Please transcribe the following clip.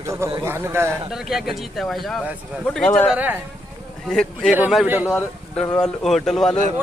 तो भगवान का है। डर के आगे जीत है भाई साहब। एक मैं भी डर वालो होटल वालों।